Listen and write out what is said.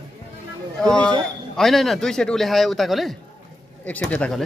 होइन, दुई सेट उसले खायो उताकोले, एक सेट यताकोले।